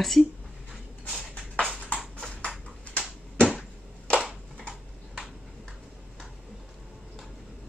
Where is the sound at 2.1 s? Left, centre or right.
Left.